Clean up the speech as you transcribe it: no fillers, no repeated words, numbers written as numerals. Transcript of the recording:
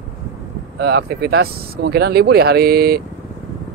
Aktivitas kemungkinan libur ya hari.